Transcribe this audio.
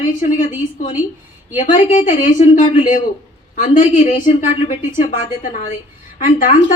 పర్యవేక్షణగా తీసుకొని ఎవరికైతే రేషన్ కార్డులు లేవో అందరికీ రేషన్ కార్డులు పెట్టించే బాధ్యత నాదే. అండ్ దాని